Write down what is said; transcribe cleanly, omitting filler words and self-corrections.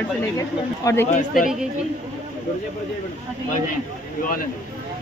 से लेके। और देखिए इस तरीके की।